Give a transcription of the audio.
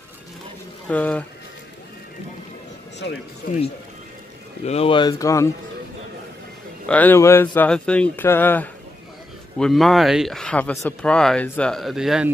I don't know where he's gone. But anyways, I think we might have a surprise at the end.